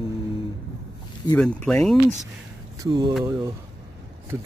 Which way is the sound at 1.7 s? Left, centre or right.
Centre.